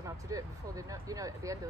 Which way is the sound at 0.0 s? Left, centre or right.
Centre.